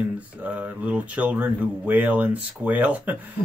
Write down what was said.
Little children who wail and squeal.